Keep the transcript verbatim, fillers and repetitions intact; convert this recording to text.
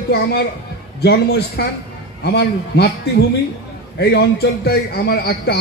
তো আমার জন্মস্থান, আমার মাতৃভূমি, এই অঞ্চলটাই আমার একটা।